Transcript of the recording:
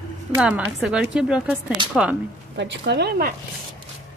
Lá, Max, agora quebrou a castanha. Come. Pode comer, Max.